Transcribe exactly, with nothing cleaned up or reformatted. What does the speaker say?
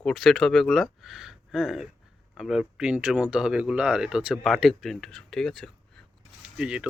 Coat set হবে এগুলা, হ্যাঁ, আপনার প্রিন্টের মধ্যে হবে এগুলো। আর এটা হচ্ছে বাটিক প্রিন্টের, ঠিক আছে। এই যে এটা।